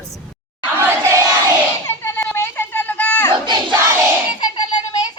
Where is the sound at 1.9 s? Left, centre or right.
Left.